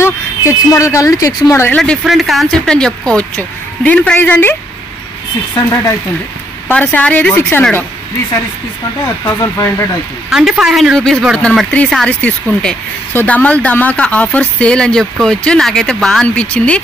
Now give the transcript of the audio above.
Checks model కావాలంటే checks model, ఇలా different concept అని చెప్పుకోవచ్చు. దీని ప్రైస్ అండి? 600 అవుతుంది. పర్ శారీ అయితే 600. 3 శారీస్ తీసుకుంటే 1500 అవుతుంది. అంటే 500 రూపీస్ పడుతుంది అనమాట 3 శారీస్ తీసుకుంటే. సో దమల్ ధమాకా ఆఫర్ సేల్ అని చెప్పుకోవచ్చు. నాకైతే బాగా అనిపించింది.